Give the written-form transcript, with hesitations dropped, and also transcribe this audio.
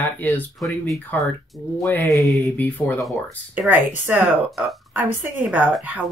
That is putting the cart way before the horse. Right. So I was thinking about how